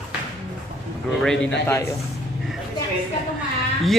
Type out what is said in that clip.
Mag-ready na tayo.